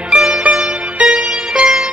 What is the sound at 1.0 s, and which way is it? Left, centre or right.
Music, centre.